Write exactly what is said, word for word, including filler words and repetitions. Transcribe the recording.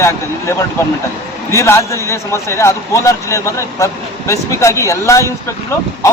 ಆಗ್ತದೆ labour department ಅಲ್ಲಿ. ಇಡೀ ರಾಜ್ಯದಲ್ಲಿ ಇದೇ ಸಮಸ್ಯೆ ಇದೆ. ಅದು ಕೋಲಾರ ಜಿಲ್ಲೆಯಲ್ಲಿ ಮಾತ್ರ ಸ್ಪೆಸಿಫಿಕ್ ಆಗಿ ಎಲ್ಲಾ ಇನ್ಸ್ಪೆಕ್ಟರ್ಗಳು.